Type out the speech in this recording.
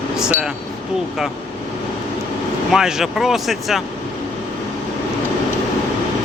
Все, втулка майже проситься.